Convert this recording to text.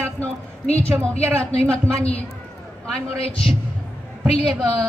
Mi ćemo vjerojatno imati manji, ajmo reći, priljev.